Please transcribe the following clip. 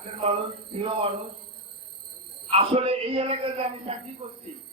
মানুষ, প্রিয় মানুষ। আসলে এই এলাকায় যে আমি চাকরি করছি।